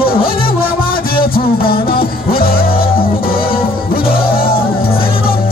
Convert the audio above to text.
Onye nwe nwa dị etu gana. Udo, udo, udo.